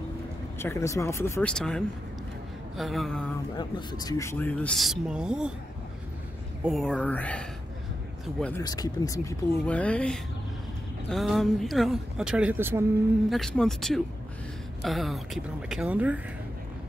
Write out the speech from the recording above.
Checking this one out for the first time. I don't know if it's usually this small or the weather's keeping some people away. You know, I'll try to hit this one next month too. I'll keep it on my calendar.